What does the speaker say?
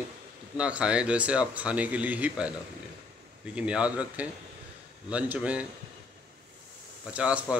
इतना खाएं जैसे आप खाने के लिए ही पैदा हुए हैं। लेकिन याद रखें, लंच में 50।